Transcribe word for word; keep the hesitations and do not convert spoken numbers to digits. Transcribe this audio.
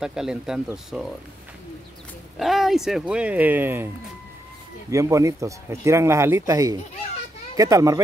Está calentando sol. ¡Ay, se fue! Bien bonitos. Estiran las alitas y... ¿Qué tal, Marbella?